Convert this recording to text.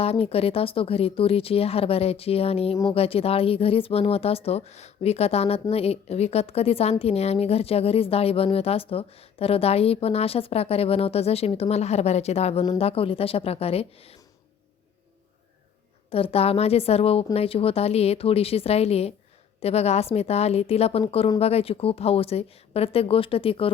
आम्ही करीत असतो घरी तुरीची, हरभऱ्याची आणि मुगाची डाळ ही घरीच बनवत असतो. विकत आणत नाही, विकत कधीच आणती नाही. आम्ही घरच्या घरीच डाळी बनवत असतो. तर डाळी पण अशाच प्रकारे बनवतो, जशी मी तुम्हाला हरभऱ्याची डाळ बनवून दाखवली तशा प्रकारे. तर डाळ माझी सर्व उपनायची होत आली आहे, थोडीशीच राहिली आहे. ते बघा अस्मिता आली, तिला पण करून बघायची खूप हौस आहे. प्रत्येक गोष्ट ती करून.